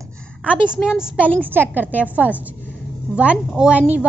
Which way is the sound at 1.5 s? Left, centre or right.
Right.